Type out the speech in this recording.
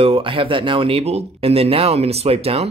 So I have that now enabled, and then now I'm going to swipe down.